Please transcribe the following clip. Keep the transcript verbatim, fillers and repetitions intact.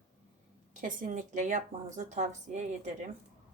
Kesinlikle yapmanızı tavsiye ederim.